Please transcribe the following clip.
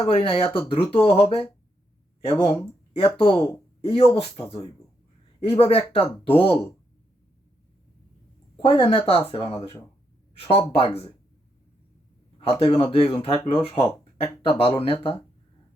করি না এত দ্রুত হবে এবং এত এই অবস্থা জৈব। এইভাবে একটা দল, কয়টা নেতা আছে বাংলাদেশে? সব বাগজে, হাতে গোনা দু একজন থাকলেও সব একটা ভালো নেতা।